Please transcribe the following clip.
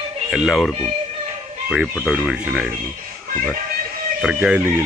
എല്ലാവർക്കും പ്രിയപ്പെട്ട ഒരു മനുഷ്യനായിരുന്നു. അപ്പം അത്രയ്ക്കായില്ലെങ്കിൽ.